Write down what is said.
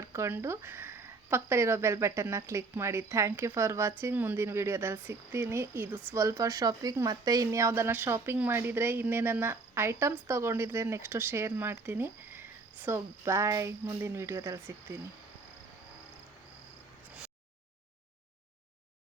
ಮಾಡಿಕೊಂಡು ಪಕ್ಕದಲ್ಲಿರೋ ಬೆಲ್ ಬಟನ್ನ ಕ್ಲಿಕ್ ಮಾಡಿ. Thank you for watching. ಮುಂದಿನ ವೀಡಿಯೋದಲ್ಲಿ ಸಿಗ್ತೀನಿ. ಇದು ಸ್ವಲ್ಪ ಶಾಪಿಂಗ್, ಮತ್ತು ಇನ್ಯಾವುದನ್ನ ಶಾಪಿಂಗ್ ಮಾಡಿದರೆ, ಇನ್ನೇನನ್ನ ಐಟಮ್ಸ್ ತೊಗೊಂಡಿದ್ರೆ ನೆಕ್ಸ್ಟು ಶೇರ್ ಮಾಡ್ತೀನಿ. ಸೊ ಬಾಯ್, ಮುಂದಿನ ವೀಡಿಯೋದಲ್ಲಿ ಸಿಗ್ತೀನಿ.